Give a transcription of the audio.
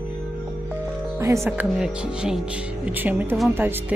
Olha essa câmera aqui, gente. Eu tinha muita vontade de ter.